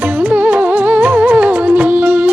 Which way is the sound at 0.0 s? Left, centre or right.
Right.